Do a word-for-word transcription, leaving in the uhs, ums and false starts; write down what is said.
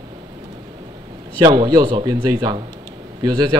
像我右手边这一张，比如说像。